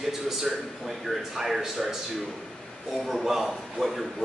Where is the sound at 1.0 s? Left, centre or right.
Centre.